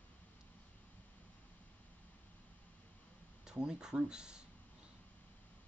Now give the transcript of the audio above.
Toni Kroos.